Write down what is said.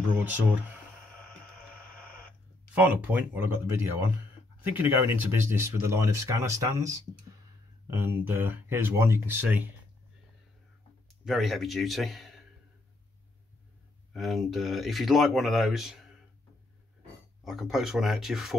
Broadsword. Final point while I've got the video on. I'm thinking of going into business with a line of scanner stands, and here's one you can see, very heavy duty. And if you'd like one of those, I can post one out to you for